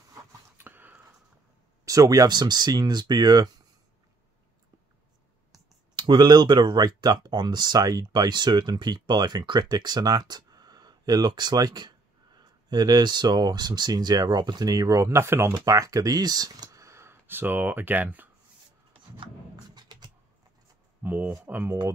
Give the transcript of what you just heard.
So we have some scenes here with a little bit of write-up on the side by certain people. I think critics and that, it looks like it is. So some scenes here, Robert De Niro. Nothing on the back of these. So again, more and more.